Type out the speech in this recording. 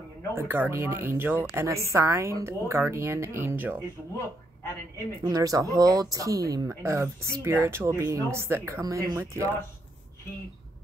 A guardian angel, an assigned guardian angel. And there's a whole team of spiritual beings that come in with you.